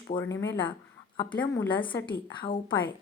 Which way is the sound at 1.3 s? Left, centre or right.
Centre.